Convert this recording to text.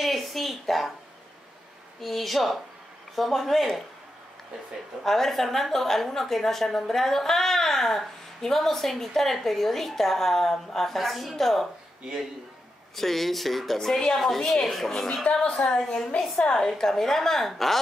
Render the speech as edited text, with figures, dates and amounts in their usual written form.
Teresita y yo. Somos 9. Perfecto. A ver, Fernando, alguno que no haya nombrado. ¡Ah! Y vamos a invitar al periodista, a Jacinto. Y el... Sí, también. Seríamos 10. Sí, invitamos a Daniel Mesa, el cameraman. Ah,